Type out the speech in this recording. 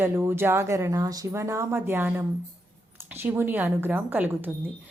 జాగరణ, శివనామ ధ్యానం, శివుని అనుగ్రహం కలుగుతుంది.